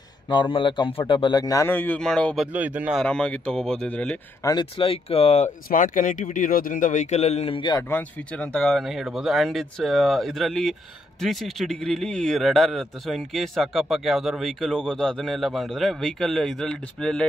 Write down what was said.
ನಾರ್ಮಲಾಗಿ ಕಂಫರ್ಟಬಲಾಗಿ nano use ಮಾಡೋ ಬದಲು ಇದನ್ನು ಆರಾಮಾಗಿ ತೊಗೋಬೋದು ಇದರಲ್ಲಿ. And it's like smart connectivity ಇರೋದ್ರಿಂದ ವೆಹಿಕಲಲ್ಲಿ ನಿಮಗೆ ಅಡ್ವಾನ್ಸ್ ಫೀಚರ್ ಅಂತ ಹೇಳ್ಬೋದು. ಆ್ಯಂಡ್ it's ಇದರಲ್ಲಿ 360 ಡಿಗ್ರಿಲಿ ರೆಡಾರ್ ಇರುತ್ತೆ. So in case ಅಕ್ಕಪಕ್ಕ ಯಾವ್ದಾದ್ರು ವೆಹಿಕಲ್ ಹೋಗೋದು ಅದನ್ನೆಲ್ಲ ಮಾಡಿದ್ರೆ ವೆಹಿಕಲ್ ಇದರಲ್ಲಿ ಡಿಸ್ಪ್ಲೇಲೇ.